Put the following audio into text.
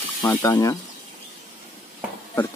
Matanya.